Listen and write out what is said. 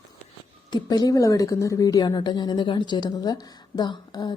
തിപ്പലി വിളവെടുക്കുന്ന ഒരു വീഡിയോ ആണ് കേട്ടോ ഞാനിന്ന് കാണിച്ചു തരുന്നത്. ദാ.